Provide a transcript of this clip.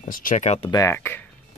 Let's check out the back.